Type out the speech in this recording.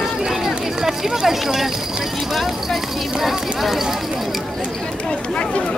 Спасибо большое. Спасибо. Спасибо. Спасибо.